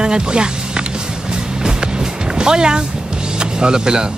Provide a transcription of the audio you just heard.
Ya. Hola. Hola, pelado.